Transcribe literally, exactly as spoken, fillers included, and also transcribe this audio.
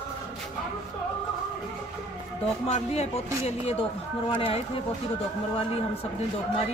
धोख मार ली है पोती के लिए, धोख मरवाने आए थे, पोती को धोख मरवा ली, हम सबने धोख मारी।